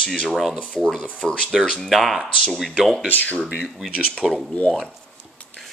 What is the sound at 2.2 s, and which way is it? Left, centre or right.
Speech, centre.